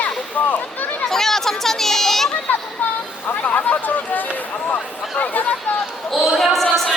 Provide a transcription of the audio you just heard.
송현아 천천히. 아까처럼 조심. 아까 오혜영 선수.